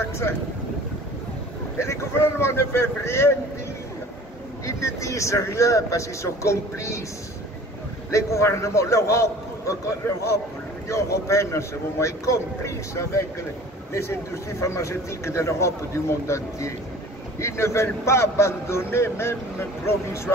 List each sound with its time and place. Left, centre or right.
1.8 s a man's voice: left
4.6 s a man's voice: left
8.1 s a man's voice: left